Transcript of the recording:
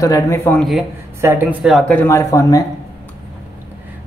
तो Redmi phone की settings पे आकर जो हमारे फ़ोन में।